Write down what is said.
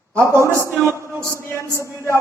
ആ പൗരസ്ത്യ ഓർത്തഡോക്സ് സുറിയാനി സഭയുടെ.